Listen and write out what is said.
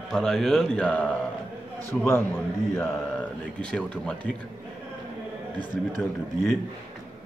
Par ailleurs, il y a souvent, on dit, il y a les guichets automatiques, distributeurs de billets.